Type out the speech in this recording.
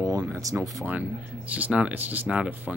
And that's no fun. It's just not a fun.